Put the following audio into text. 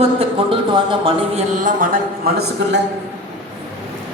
கொண்டுகிட்டு வாங்க மனைவி எல்லாம் மனசுக்குள்ள.